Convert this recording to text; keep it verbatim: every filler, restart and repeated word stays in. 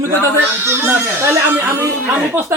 কইতাছে না, তাহলে আমি আমি আমি প্রস্তাব।